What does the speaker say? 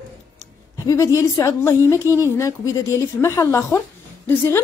حبيبه ديالي سعاد والله ما كاينين هنا كبيده ديالي في المحل الآخر، دوزي غير.